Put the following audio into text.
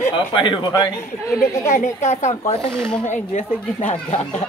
Oh, pahiway. Hindi ka gani ka sangkot sa imong English sa ginaga.